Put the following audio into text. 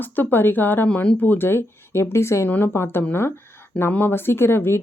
வாஸ்து பரிகார மண் பூஜை எப்படி செய்யணும்னு பார்த்தோம்னா, நம்ம வசிக்கிற வீட்டில்.